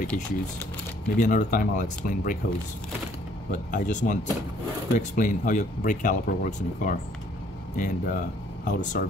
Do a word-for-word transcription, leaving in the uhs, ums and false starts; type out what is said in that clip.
Issues. Maybe another time I'll explain brake hose, but I just want to explain how your brake caliper works in your car and uh, how to service.